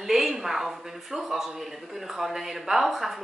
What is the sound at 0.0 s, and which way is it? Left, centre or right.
A man's voice, centre.